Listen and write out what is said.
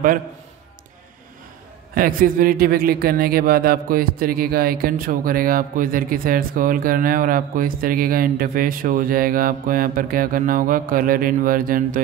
पर एक्सेसिबिलिटी पे क्लिक करने के बाद आपको इस तरीके का आइकन शो करेगा। आपको इधर की साइड स्क्रॉल करना है और आपको इस तरीके का इंटरफेस शो हो जाएगा। आपको यहाँ पर क्या करना होगा, कलर इन्वर्जन, तो।